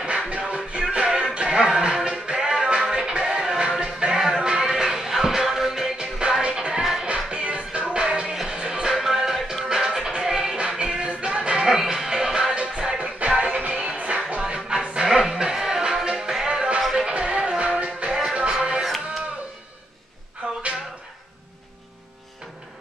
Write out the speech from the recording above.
No, you can bet on it, bet on it, bet on it, bet on it. I wanna make it right, that is the way to turn my life around. Today is the day. Am I the type of guy who means what I say? Bet on it, bet on it, bet on it, bet on it. Oh, hold up.